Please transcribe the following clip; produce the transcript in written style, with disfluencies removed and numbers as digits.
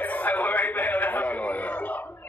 Mi nuh know yet.